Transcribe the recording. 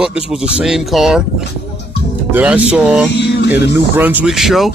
This was the same car that I saw in the New Brunswick show.